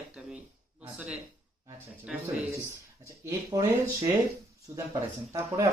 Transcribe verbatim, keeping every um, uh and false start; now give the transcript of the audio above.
একটা মেয়ে, বছরে একটা আচ্ছা আচ্ছা বুঝতে পেরেছি। হয়ে গেছে। আচ্ছা, এরপরে সে সুদান পাঠাইছেন, তারপরে।